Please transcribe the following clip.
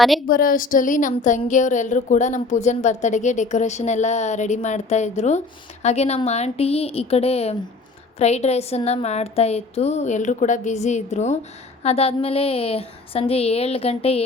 ಮನೆಗೆ ಬರೋ ಅಷ್ಟರಲ್ಲಿ ನಮ್ಮ ತಂಗಿಯವರೆಲ್ಲರೂ ಕೂಡ ನಮ್ಮ ಪೂಜನ್ ಬರ್ತಡೇಗೆ ಡೆಕೋರೇಷನ್ ಎಲ್ಲ ರೆಡಿ ಮಾಡ್ತಾಯಿದ್ರು. ಹಾಗೆ ನಮ್ಮ ಆಂಟಿ ಈ ಕಡೆ ಫ್ರೈಡ್ ರೈಸನ್ನು ಮಾಡ್ತಾಯಿತ್ತು. ಎಲ್ಲರೂ ಕೂಡ ಬ್ಯುಸಿ ಇದ್ದರು. ಅದಾದಮೇಲೆ ಸಂಜೆ 7 ಗಂಟೆ.